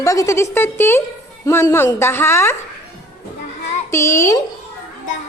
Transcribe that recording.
बघ, इथे दिसत आहेत तीन. म्हण मग, 10. 10. 3. 10.